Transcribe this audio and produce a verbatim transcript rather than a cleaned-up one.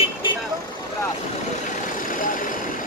Obrigado, um abraço.